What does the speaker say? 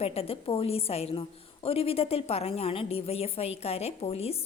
പെട്ടത് പോലീസായിരുന്നു. ഒരു വിധത്തിൽ പറഞ്ഞാണ് ഡിവൈഎഫ്ഐക്കാരെ പോലീസ്.